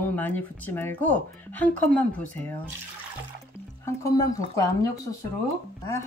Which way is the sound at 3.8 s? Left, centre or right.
Centre.